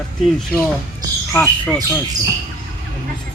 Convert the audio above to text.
300, 500, 600।